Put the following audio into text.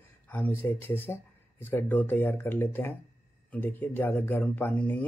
हम इसे अच्छे से इसका डो तैयार कर लेते हैं। देखिए ज़्यादा गर्म पानी नहीं है।